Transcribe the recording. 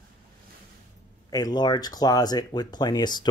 A large closet with plenty of storage.